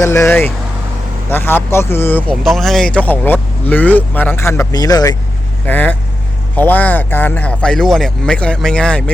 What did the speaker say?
กันเลย นะครับ ก็คือผมต้องให้เจ้าของรถรื้อมาทั้งคันแบบนี้เลยนะฮะเพราะว่าการหาไฟรั่วเนี่ยไม่ง่ายไม่